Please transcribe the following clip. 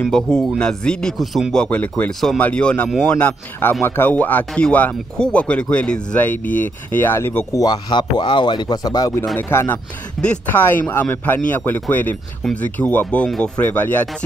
Wimbo huu unazidi kusumbua kweli kweli. So Marioo namuona mwaka huu akiwa mkubwa kweli kweli zaidi ya alivyokuwa hapo awali, kwa sababu inaonekana this time amepania kweli kweli muziki huu wa Bongo Flava.